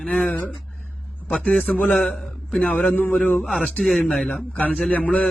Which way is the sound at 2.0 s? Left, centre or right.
Centre.